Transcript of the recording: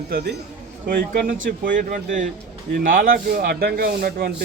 ఉంటుంది. సో ఇక్కడ నుంచి పోయేటువంటి ఈ నాలాకు అడ్డంగా ఉన్నటువంటి.